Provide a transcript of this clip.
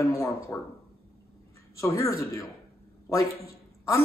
More important. So here's the deal. Like, I'm